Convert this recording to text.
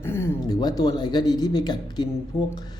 หรือว่าตัวอะไรก็ดีที่ไปกัดกินพวก